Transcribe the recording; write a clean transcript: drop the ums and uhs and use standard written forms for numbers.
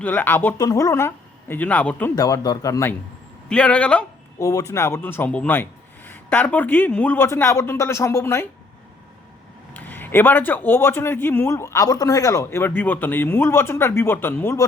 তাহলে আবর্তন হলো না, এই জন্য আবর্তন দেওয়ার দরকার নাই। ক্লিয়ার হয়ে গেল? ও বচনে আবর্তন সম্ভব নয়। তারপর কি মূল বচনে আবর্তন তাহলে সম্ভব নয়। এবার হচ্ছে ও বচনের কি মূল আবর্তন হয়ে গেল, এবার বিবর্তন, এই মূল বচনটার বিবর্তন, মূল।